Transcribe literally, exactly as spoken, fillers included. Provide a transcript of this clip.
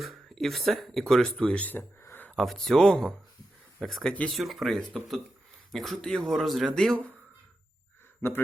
І все, і користуєшся. А в цього, так сказати, є сюрприз. Тобто, якщо ти його розрядив, наприклад,